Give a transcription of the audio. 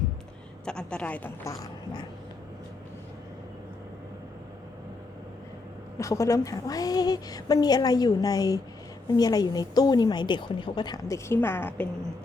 จากอันตรายต่างๆนะ แล้วเขาก็เริ่มถามว่ามันมีอะไรอยู่ในตู้นี้ไหมเด็กคนนี้เขาก็ถามเด็กที่มาเป็น